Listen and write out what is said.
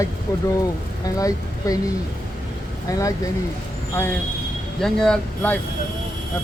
Photo, I like painting. I like painting. I younger life.